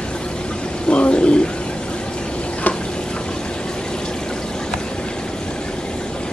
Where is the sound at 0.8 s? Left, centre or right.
Left.